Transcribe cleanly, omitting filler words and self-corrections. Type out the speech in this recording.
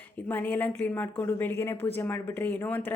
ಈಗ ಮನೆಯೆಲ್ಲ ಕ್ಲೀನ್ ಮಾಡಿಕೊಂಡು ಬೆಳಗ್ಗೆನೇ ಪೂಜೆ ಮಾಡಿಬಿಟ್ರೆ ಏನೋ ಒಂಥರ.